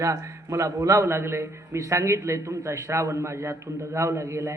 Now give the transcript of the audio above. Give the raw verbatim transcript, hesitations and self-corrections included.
मला बोलावं लागलंय. मी सांगितलंय तुमचा श्रावण माझ्या हातून दगावला गेलाय.